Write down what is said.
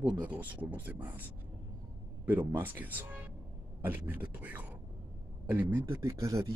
Bondadoso con los demás. Pero más que eso, alimenta tu ego. Aliméntate cada día.